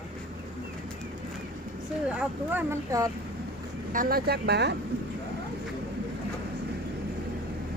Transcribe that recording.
ซื้อเอาตัวมันก็ อันละจักบาท